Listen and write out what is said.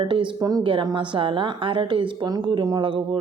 1 teaspoon garam masala, അര teaspoon കുരുമുളക് പൊടി.